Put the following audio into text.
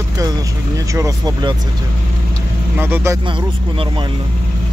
Нечего расслабляться тебе. Надо дать нагрузку нормально.